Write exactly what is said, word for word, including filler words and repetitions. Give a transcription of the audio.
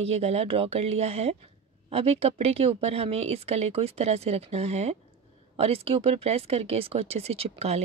ये गला ड्रॉ कर लिया है। अब एक कपड़े के ऊपर हमें इस गले को इस तरह से रखना है और इसके ऊपर प्रेस करके इसको अच्छे से चिपका लें।